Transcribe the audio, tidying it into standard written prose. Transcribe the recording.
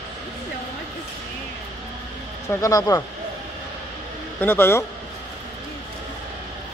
Saan ka na pa? Pina tayo?